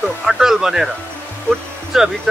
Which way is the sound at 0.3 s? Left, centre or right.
Centre.